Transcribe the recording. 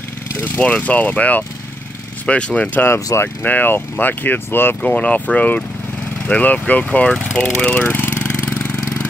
Is what it's all about, especially in times like now. My kids love going off-road. They love go-karts, four-wheelers.